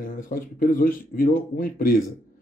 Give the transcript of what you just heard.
A Escola de Pipeiros hoje virou uma empresa.